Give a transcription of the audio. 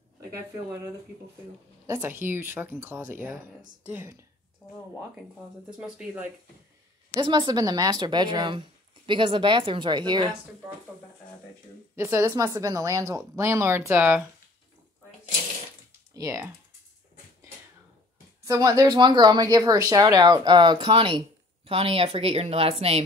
Like, I feel what other people feel. That's a huge fucking closet, yo. Yeah, it is. Dude. It's a little walk-in closet. This must be like... This must have been the master bedroom. Yeah. Because the bathroom's right here. The master bedroom. So this must have been the landlord's, yeah. So there's one girl, I'm going to give her a shout out, Connie. Connie, I forget your last name.